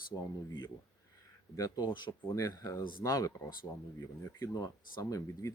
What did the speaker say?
Православну віру. Для того, щоб вони знали православну віру, необхідно самим відвідати.